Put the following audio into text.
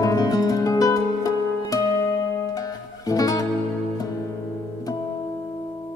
(no speech)